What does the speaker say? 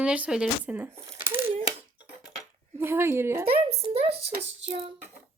Söylerim sana. Hayır. Ne hayır ya? Gider misin? Ders çalışacağım.